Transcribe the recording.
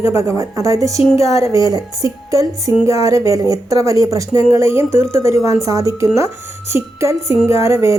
ഭഗവാൻ, അതായത് ശിങ്കാരവേലൻ, സിക്കൽ സിംഗാരവേലൻ, എത്ര വലിയ പ്രശ്നങ്ങളെയും തീർത്തു തരുവാൻ സാധിക്കുന്ന ശിക്കൽ സിംഗാരവേലൻ.